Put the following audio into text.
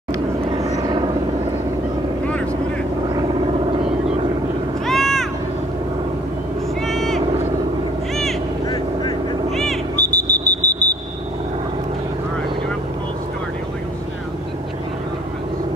Connor, scoot in. All right, we do have a false start, illegal snap.